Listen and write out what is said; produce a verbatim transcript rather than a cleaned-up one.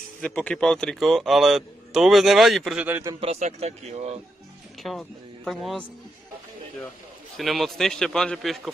Se pokypal triko, ale to vůbec nevadí, protože tady ten prasák taky, jo. Jo, tak moc. Jo. Jsi nemocný, Štěpán, že piješ?